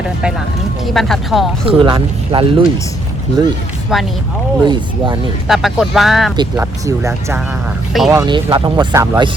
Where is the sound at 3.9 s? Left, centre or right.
Centre.